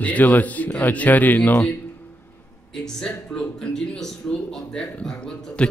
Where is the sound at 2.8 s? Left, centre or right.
Centre.